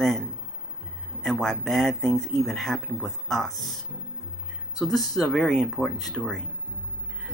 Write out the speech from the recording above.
Sin and why bad things even happen with us. So this is a very important story.